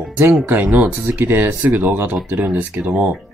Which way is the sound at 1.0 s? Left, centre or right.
Right.